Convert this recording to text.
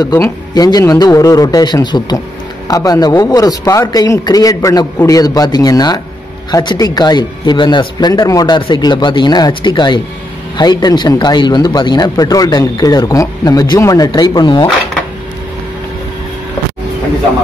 இருக்கும் என்ஜின் வந்து ஒரு ரொட்டேஷன் சுற்றும். அப்போ அந்த ஒவ்வொரு ஸ்பார்க்கையும் கிரியேட் பண்ணக்கூடியது பார்த்தீங்கன்னா ஹெச்டி காயில். இப்போ இந்த ஸ்ப்ளெண்டர் மோட்டார் சைக்கிளில் பார்த்தீங்கன்னா HD coil, high tension coil வந்து பார்த்தீங்கன்னா பெட்ரோல் டேங்க் கீழே இருக்கும். நம்ம ஜூம் பண்ண ட்ரை பண்ணுவோம்.